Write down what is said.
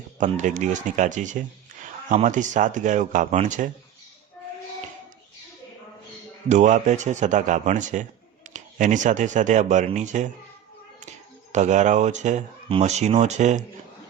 15એક દિવસની કાચી છે. આમાંથી 7 ગાયો ગાભણ છે, દોવા આપે છે છતાં ગાભણ છે. એની સાથે સાથે આ બરણી છે, તગારાઓ છે, મશીનો છે.